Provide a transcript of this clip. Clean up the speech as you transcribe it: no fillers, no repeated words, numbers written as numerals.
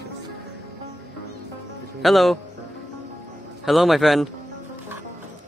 Hello. Hello, my friend.